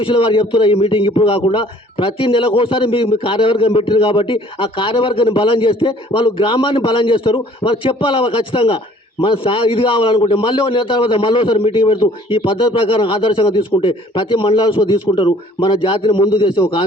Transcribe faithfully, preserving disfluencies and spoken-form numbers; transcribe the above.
వారు చెప్తున్నారు, ఈ మీటింగ్ ఇప్పుడు కాకుండా ప్రతి నెలకోసారి మీ మీ కార్యవర్గం పెట్టింది కాబట్టి ఆ కార్యవర్గాన్ని బలం చేస్తే వాళ్ళు గ్రామాన్ని బలం చేస్తారు. వాళ్ళు చెప్పాలి ఖచ్చితంగా మన సా ఇది కావాలనుకుంటే మళ్ళీ ఒక నెల తర్వాత మళ్ళీ ఒకసారి మీటింగ్ పెడుతూ ఈ పద్ధతి ప్రకారం ఆదర్శంగా తీసుకుంటే ప్రతి మండలాలు తీసుకుంటారు. మన జాతిని ముందు చేసే ఒక.